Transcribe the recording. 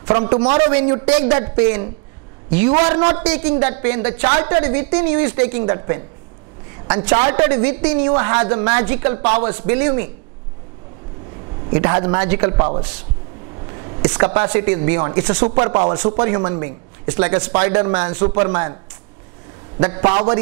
From tomorrow when you take that pen, you are not taking that pen, the chartered within you is taking that pen. And chartered within you has a magical powers, believe me. It has magical powers. Its capacity is beyond. It's a superpower, superhuman being. It's like a Spider-Man, Superman. That power